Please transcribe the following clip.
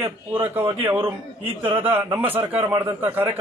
ಪೂರಕವಾಗಿ ಅವರು ಈ ತರದ ನಮ್ಮ ಸರ್ಕಾರ ಮಾಡಿದಂತ ಕಾರ್ಯಕ್ರಮ.